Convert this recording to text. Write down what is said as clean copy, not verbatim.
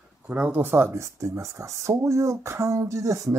クラウドサービスって言いますか、そういう感じですね。